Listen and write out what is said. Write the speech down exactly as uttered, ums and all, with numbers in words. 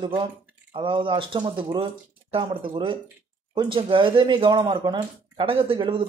இருக்கும். அதாவது அஷ்டமத்து குரு, எட்டாம் இடத்து குரு, கொஞ்சம் எதுவுமே கவனமாக இருக்கணும். கடகத்துக்கு எழுபது.